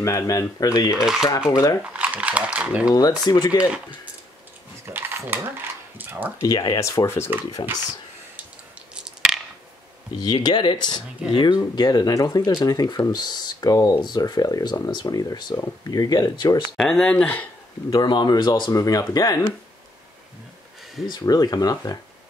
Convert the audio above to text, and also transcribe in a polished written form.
Madman, or the trap over there. The trap over there. Let's see what you get. He's got 4 power. Yeah, he has 4 physical defense. You get it. You get it. And I don't think there's anything from skulls or failures on this one either, so you get it. It's yours. And then Dormammu is also moving up again. He's really coming up there.